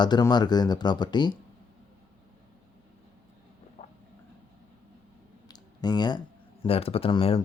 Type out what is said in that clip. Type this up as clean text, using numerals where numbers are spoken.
பத்திரமாக இருக்குது இந்த ப்ராப்பர்ட்டி. நீங்கள் இந்த இடத்த பற்றின மேலும்.